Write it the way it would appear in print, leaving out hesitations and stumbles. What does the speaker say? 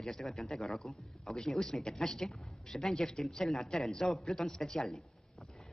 1945 roku o godzinie 8:15 przybędzie w tym celu na teren zoo pluton specjalny.